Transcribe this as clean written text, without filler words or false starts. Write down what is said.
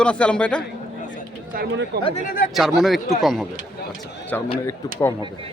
আছে আলম ভাই, এটা 4 মনের একটু কম হবে। আচ্ছা, 4 মনের একটু কম হবে।